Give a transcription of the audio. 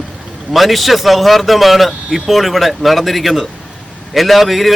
മനുഷ്യ സൗഹാർദ്ദമാണ് ഇപ്പോൾ ഇവിടെ നടന്നിരിക്കുന്നത്. എല്ലാ വെയിലുകളും.